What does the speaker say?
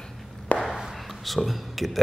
So get that.